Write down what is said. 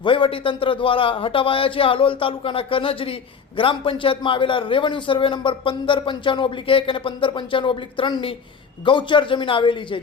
વહીવટીતંત્ર દ્વારા હટાવાયા છે. હાલોલ તાલુકાના કનજરી ગ્રામ પંચાયતમાં આવેલા revenue survey number 1595/1 અને 1595/3ની ગૌચર જમીન આવેલી છે.